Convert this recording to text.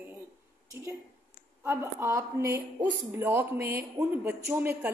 हैं, ठीक है। अब आपने उस ब्लॉक में उन बच्चों में।